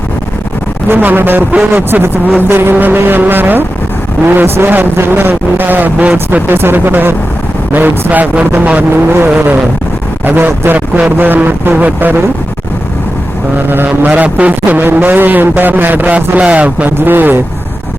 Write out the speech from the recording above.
మొన్నటి వరకు చిరుతపులు తిరిగిందని అన్నారు. న్యూస్ హరిజన్లు కాకుండా బోర్డ్స్ పెట్టేశారు ఇక్కడ, నైట్స్ రాకూడదు, మార్నింగ్ అదే తిరగకూడదు అన్నట్టు పెట్టారు. మరి అప్పుడు ఏమైందో ఏంటో మ్యాటర్ అసలు మళ్ళీ.